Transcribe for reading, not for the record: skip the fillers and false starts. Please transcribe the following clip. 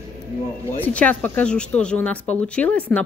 Сейчас покажу, что же у нас получилось на